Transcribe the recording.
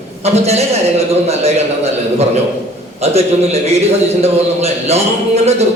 അപ്പൊ ചില കാര്യങ്ങളൊക്കെ നല്ലത് കണ്ടാൽ നല്ലതെന്ന് പറഞ്ഞോ, അത് തെറ്റൊന്നുമില്ല. വി.ഡി. സതീശന്റെ പോലെ നമ്മളെല്ലാം അങ്ങനെ.